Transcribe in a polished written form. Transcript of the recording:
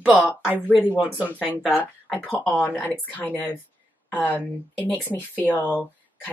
But I really want something that I put on and it's kind of, it makes me feel kind